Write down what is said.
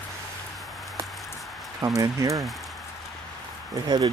Come in here. They headed